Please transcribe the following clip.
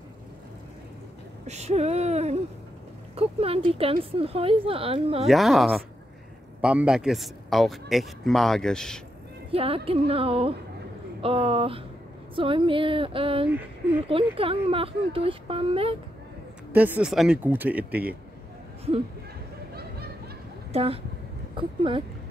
Schön. Guck mal die ganzen Häuser an, Markus. Ja, Bamberg ist auch echt magisch. Ja, genau. Oh, sollen wir einen Rundgang machen durch Bamberg? Das ist eine gute Idee. Da, guck mal.